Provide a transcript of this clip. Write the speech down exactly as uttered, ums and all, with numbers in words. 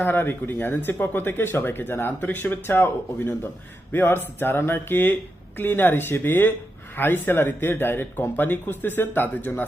Sahara recruiting এজেন্সির পক্ষ থেকে সবাইকে জানাই আন্তরিক শুভেচ্ছা ও অভিনন্দন। ভিউয়ার্স, যারা নাকি ক্লিনার হিসেবে হাই স্যালারিতে ডাইরেক্ট কোম্পানি খুঁজতেছেন, তাদের জন্য।